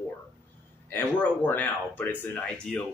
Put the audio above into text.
War. And we're at war now, but it's an ideal.